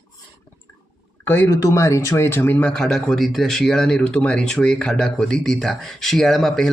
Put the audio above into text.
કઈ ઋતુમાં રીંછોએ જમીનમાં ખાડા ખોદી દીધા? શિયાળાની ઋતુમાં રીંછોએ ખાડા ખોદી દીધા. શિયાળામાં પહેલાં.